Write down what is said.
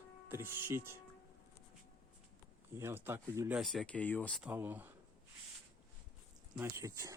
Тріщить. Я так удивляюся, як я її оставив. Значить,